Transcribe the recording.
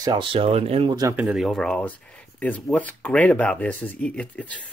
I'll show, and we'll jump into the overall, is what's great about this is it's